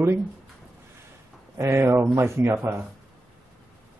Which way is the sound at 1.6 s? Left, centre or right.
Right.